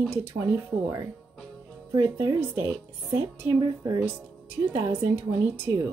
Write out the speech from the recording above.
To 24 for Thursday, September 1st, 2022.